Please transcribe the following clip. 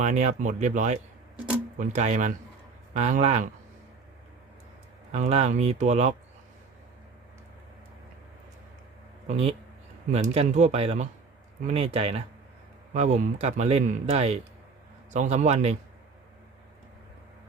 มาณนี้ครับหมดเรียบร้อย กลไกมัน มาข้างล่าง ข้างล่างมีตัวล็อก ตรงนี้เหมือนกันทั่วไปแล้วมั้งไม่แน่ใจนะ ว่าผมกลับมาเล่นได้2-3 วันเอง